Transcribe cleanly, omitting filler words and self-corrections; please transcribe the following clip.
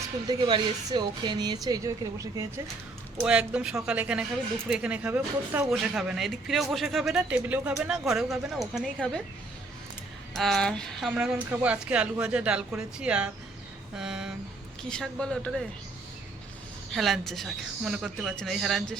School থেকে বাড়ি এসছে, ও খেয়ে নিয়েছে, এই যে এখানে বসে খেয়েছে। ও একদম সকালে এখানে খাবে, দুপুরে এখানে খাবে, কোথাও বসে খাবে না, এদিক ফিরেও বসে খাবে না, টেবিলেও খাবে না, ঘরেও খাবে না, ওখানেই খাবে। আর আমরা এখন খাবো আজকে আলু ভাজা ডাল করেছি, আর কি শাক বলে ওটা রে, হেলাঞ্চে শাক, মনে করতে পারছি না, এই হেলাঞ্চে।